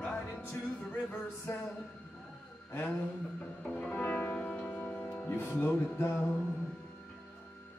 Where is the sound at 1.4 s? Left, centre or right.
Left.